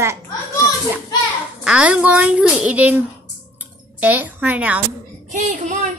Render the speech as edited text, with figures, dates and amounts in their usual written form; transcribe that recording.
Yeah. I'm going to be eating it right now. Okay, come on.